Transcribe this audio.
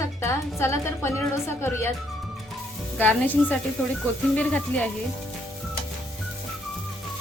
शकता. चला तर पनीर डोसा करूयात. गार्निशिंगसाठी थोडी कोथिंबीर घातली आहे.